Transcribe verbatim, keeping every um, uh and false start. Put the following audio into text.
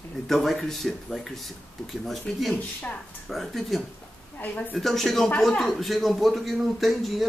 Então vai crescendo, vai crescendo, porque nós pedimos. Chato. Pedimos. Aí vai Então chega um ponto, chega um ponto que não tem dinheiro.